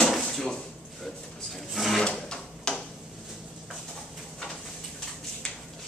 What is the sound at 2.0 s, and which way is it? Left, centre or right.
Drawer open or close, centre.